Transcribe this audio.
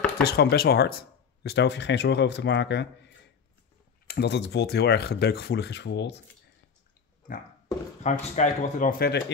Het is gewoon best wel hard. Dus daar hoef je geen zorgen over te maken. Dat het bijvoorbeeld heel erg deukgevoelig is bijvoorbeeld. Nou, gaan we eens kijken wat er dan verder